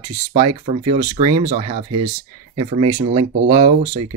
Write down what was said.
To Spike from Field of Screams. I'll have his information linked below so you can